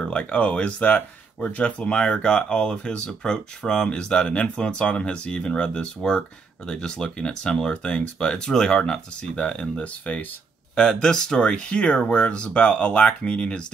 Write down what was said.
Like, oh, is that where Jeff Lemire got all of his approach from? Is that an influence on him? Has he even read this work? Are they just looking at similar things? But it's really hard not to see that in this face. This story here, where it's about Alak meeting his